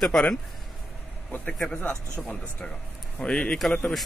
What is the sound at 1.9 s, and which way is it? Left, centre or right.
Speech, centre.